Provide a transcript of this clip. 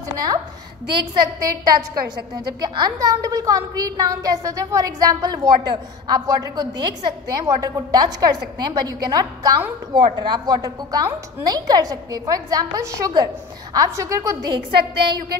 जिन्हें आप देख सकते हैं, टच कर सकते हैं। जबकि uncountable concrete noun कैसे होते हैं? For example water, आप वाटर को देख सकते हैं, वाटर को टच कर सकते हैं, but you can not count water, आप वाटर को काउंट नहीं कर सकते। For example sugar, आप शुगर को देख सकते हैं, you can